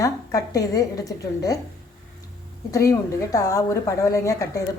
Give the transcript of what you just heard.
Cut ചെയ്ത് എടുത്തിട്ടുണ്ട്. ഇത്രയും ഉണ്ട് കേട്ടോ. ആ ഒരു പടവലങ്ങ കട്ട് ചെയ്ത്.